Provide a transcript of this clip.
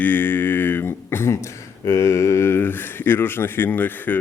I różnych innych.